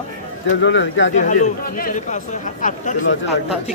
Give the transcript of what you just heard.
আঠটা।